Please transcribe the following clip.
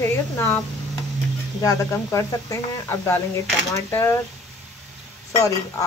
चाहिए उतना आप ज़्यादा कम कर सकते हैं। अब डालेंगे टमाटर, सॉरी।